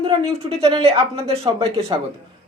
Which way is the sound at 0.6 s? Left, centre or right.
Right.